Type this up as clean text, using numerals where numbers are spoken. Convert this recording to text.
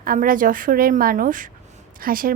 আমরা যশোরের মানুষ হাঁসের।